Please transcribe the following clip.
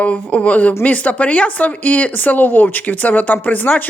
Місто Переяслав і село Вовчків. Це вже там призначено.